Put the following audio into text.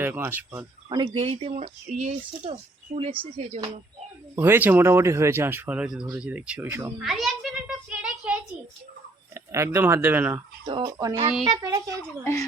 এরকম আঁশফল। অনেক দেরিতে ইয়ে এসছে তো, ফুল এসছে সেই জন্য। হয়েছে, মোটামুটি হয়েছে আঁশফল, হয়তো ধরেছে দেখছি ওই সব। আমি একদিন একটা পেড়ে খেয়েছি। একদম হাত দেবে না। তো অনেক একটা পেড়ে খেয়েছি।